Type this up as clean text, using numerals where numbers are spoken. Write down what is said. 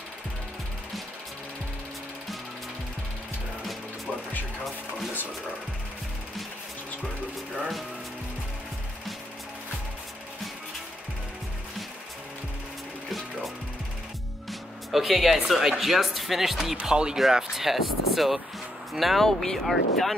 And I put the blood pressure cuff on this other arm. So just go ahead and lift up your arm. You're good to go. Okay guys, so I just finished the polygraph test. So now we are done.